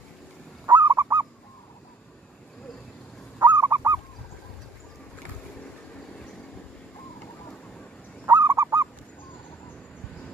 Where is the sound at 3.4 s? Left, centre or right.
Right.